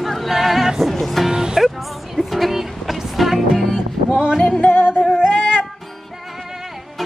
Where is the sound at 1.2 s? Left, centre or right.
Centre.